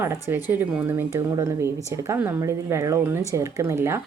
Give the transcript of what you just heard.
അടച്ച് വെച്ച് ഒരു 3 മിനിറ്റും കൂടെ ഒന്ന് വേവിച്ചെടുക്കാം. നമ്മളിതിൽ വെള്ളമൊന്നും ചേർക്കുന്നില്ല.